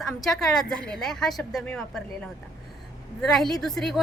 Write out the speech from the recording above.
आमच्या काळात झालेला आहे, हा शब्द मी वापरलेला होता. राहिली दुसरी गोष्ट.